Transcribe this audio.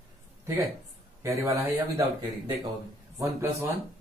ठीक है, कैरी वाला है या विदाउट कैरी, देखो अभी 1 + 1।